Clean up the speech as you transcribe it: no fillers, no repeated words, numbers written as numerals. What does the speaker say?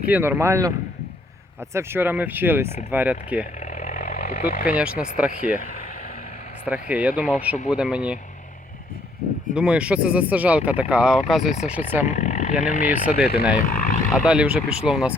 Нормально. А це вчора ми вчилися два рядки. То тут, звісно, страхи. Страхи. Я думав, що буде мені. Думаю, що це за сажалка така, а оказується, що це я не вмію садити нею. А далі вже пішло у нас.